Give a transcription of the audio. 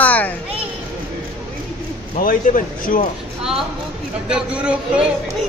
भावा इथे पण शिव. दूर.